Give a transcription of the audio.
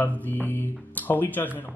Of the Holy Judgment.